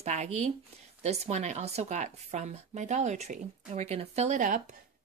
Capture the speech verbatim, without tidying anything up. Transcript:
Baggie. This one I also got from my Dollar Tree, and we're gonna fill it up.